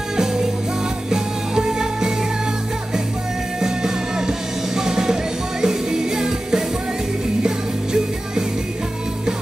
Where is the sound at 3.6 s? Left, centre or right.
Centre.